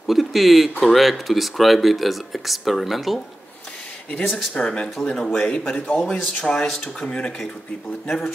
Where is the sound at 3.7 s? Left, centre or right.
Left.